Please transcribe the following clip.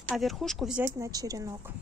А верхушку взять на черенок.